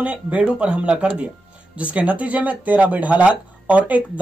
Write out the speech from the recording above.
ने भेड़ों पर हमला कर दिया, जिसके नतीजे में 13 भेड़ हलाक और एक।